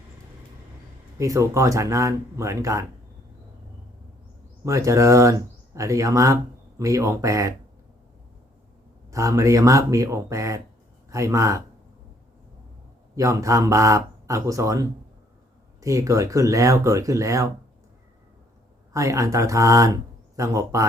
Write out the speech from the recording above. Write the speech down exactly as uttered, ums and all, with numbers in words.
ภิกษุก็ฉันนั้นเหมือนกัน เมื่อเจริญอริยมรรคมีองค์แปด ทำอริยมรรคมีองค์แปดให้มาก ย่อมทำบาปอกุศล ที่เกิดขึ้นแล้วเกิดขึ้นแล้ว ให้อันตรธานสงบไป